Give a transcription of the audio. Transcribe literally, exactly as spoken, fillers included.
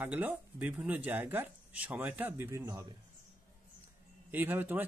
থাকলেও বিভিন্ন জায়গার সময়টা বিভিন্ন হবে। এইভাবে তোমরা।